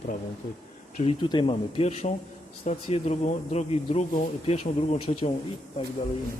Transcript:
Prawą. Czyli tutaj mamy pierwszą stację, drugą, drogi, drugą, pierwszą, drugą, trzecią i tak dalej.